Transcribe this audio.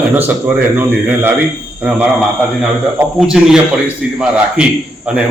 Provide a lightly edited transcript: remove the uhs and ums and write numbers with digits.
એનો સત્વરે એનો નિર્ણય લાવી અને અમારા માતાજીને આવી રીતે અપૂજનીય પરિસ્થિતિમાં રાખી અને.